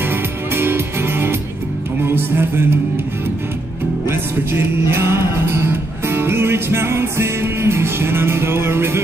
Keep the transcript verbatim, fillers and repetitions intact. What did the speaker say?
Almost heaven, West Virginia, Blue Ridge Mountain, Shenandoah River.